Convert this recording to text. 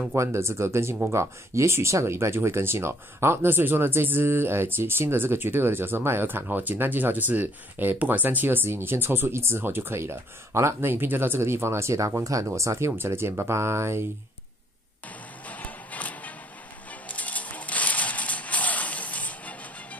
关的这个更新公告，也许下个礼拜就会更新了。好，那所以说呢，这支新的这个绝对二的角色麦尔坎哈，简单介绍就是，不管3721，你先抽出一只后就可以了。好了，那影片就到这个地方了，谢谢大家观看，那我是阿天，我们下次见，拜拜。